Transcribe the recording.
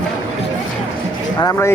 আর আমরা।